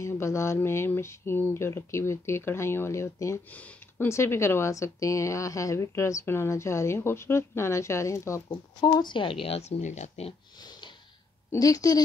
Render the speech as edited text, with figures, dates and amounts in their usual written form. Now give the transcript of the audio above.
बाज़ार में मशीन जो रखी हुई होती है, कढ़ाइयों वाले होते हैं, उनसे भी करवा सकते हैं। या हैवी ड्रेस बनाना चाह रहे हैं, खूबसूरत बनाना चाह रहे हैं, तो आपको बहुत से आइडियाज़ मिल जाते हैं। देखते रहें।